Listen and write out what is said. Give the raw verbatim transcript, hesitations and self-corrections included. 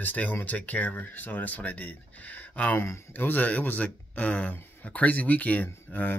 To stay home and take care of her, so that's what I did. Um, it was a it was a uh, a crazy weekend. Uh,